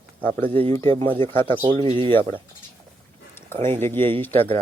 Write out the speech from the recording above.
આપણે જે યુટ્યુબમાં જે ખાતા ખોલવી જોઈએ, આપણે ઘણી જગ્યાએ ઇન્સ્ટાગ્રામ.